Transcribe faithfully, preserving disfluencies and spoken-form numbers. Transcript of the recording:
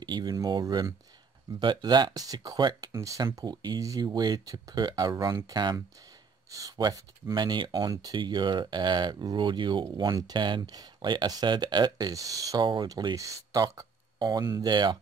Even more room. But that's the quick and simple, easy way to put a Runcam Swift Mini onto your uh, Rodeo one ten. Like I said, it is solidly stuck on there.